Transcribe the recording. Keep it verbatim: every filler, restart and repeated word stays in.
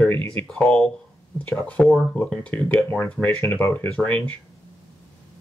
Very easy call with Jack four, looking to get more information about his range.